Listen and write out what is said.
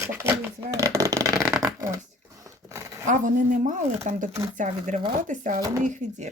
Пакую зверху. Ось. А вони не мали там до кінця відриватися, але ми їх відірвали.